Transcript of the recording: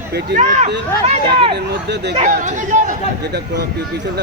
পেটির মধ্যে, প্যাকেটের মধ্যে দেখবে আছে, আর যেটা পিছনটা।